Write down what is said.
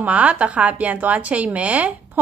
မှာတစ်ခါပြန်သွားချိတ်မယ်။